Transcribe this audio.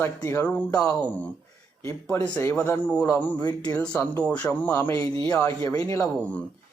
சக்திகள் உண்டாகும். இப்படி செய்வதன் மூலம் வீட்டில் சந்தோஷம், அமைதி ஆகியவை நிலவும்.